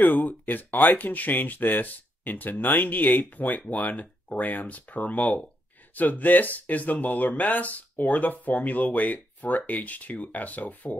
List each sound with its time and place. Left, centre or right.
0.0 s speech: left